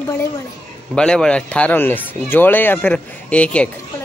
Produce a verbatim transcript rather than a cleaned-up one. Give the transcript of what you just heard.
बड़े बड़े बड़े बड़े अट्ठारह उन्नीस जोड़े या फिर एक एक?